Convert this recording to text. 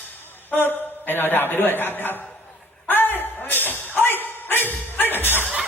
เออ ไอ้เอาดาบไปด้วย ครับครับ เฮ้ยเฮ้ยเฮ้ยเฮ้ย